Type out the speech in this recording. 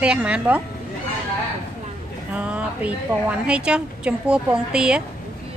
ផ្ទះប៉ុន្មានបង？អូ2000ហើយចុះចំពោះពងទា?